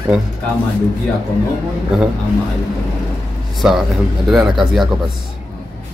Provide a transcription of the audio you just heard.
Kama dogi ako normal ama hayuko normal. Sawa, endelea na kazi yako basi.